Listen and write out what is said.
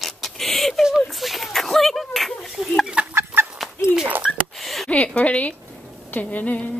It looks like a clink. Eat it. Wait, ready?